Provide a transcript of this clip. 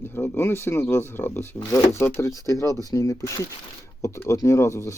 Вони всі на 20 градусів. За 30 градусні не пишіть. От ні разу за.